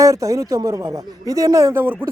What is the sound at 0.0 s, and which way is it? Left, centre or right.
Speech, right.